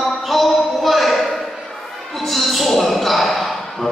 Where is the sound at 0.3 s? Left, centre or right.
Centre.